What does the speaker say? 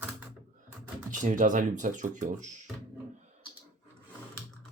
İçine biraz daha bulsak çok iyi olur.